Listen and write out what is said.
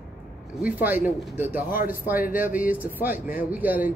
We fighting the hardest fight it ever is to fight, man. We got to.